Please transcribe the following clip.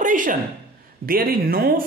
There is no